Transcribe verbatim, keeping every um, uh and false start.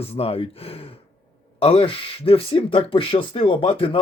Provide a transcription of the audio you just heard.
Знають. Але ж не всім так пощастило мати.